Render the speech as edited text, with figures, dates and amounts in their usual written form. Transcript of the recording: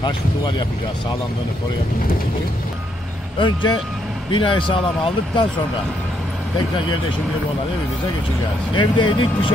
Karşı duvar yapacağız sağlamlığını koruyabilmemiz için. Önce binayı sağlam aldıktan sonra tekrar yerleşim yeri olan evimize geçeceğiz. Evdeydik, bir şey.